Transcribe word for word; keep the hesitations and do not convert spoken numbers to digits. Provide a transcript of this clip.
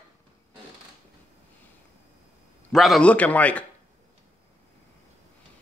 Rather looking like.